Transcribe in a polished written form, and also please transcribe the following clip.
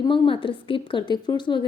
मग मात्र स्किप करते. फ्रुट्स वगैरे.